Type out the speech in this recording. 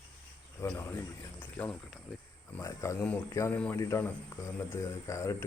അതുകൊണ്ടാണ് മുറിക്കാൻ നോക്കട്ടെ. കങ്ങ് മുറിക്കാൻ വേണ്ടിയിട്ടാണ് കയറുന്നത്. അത് കയറിട്ട്.